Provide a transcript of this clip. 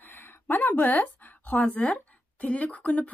Mana biz hozir tilla kukuni.